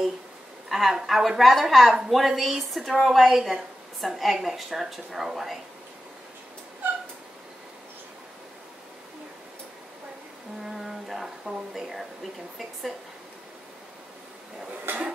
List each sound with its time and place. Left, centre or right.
0.7 s a woman's voice: centre
10.6 s speech: centre
14.9 s dishes: right